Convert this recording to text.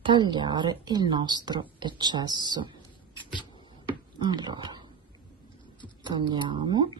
Tagliare il nostro eccesso. Allora, tagliamo.